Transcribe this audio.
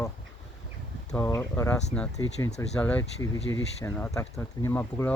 To raz na tydzień coś zaleci, widzieliście, no a tak to nie ma w ogóle.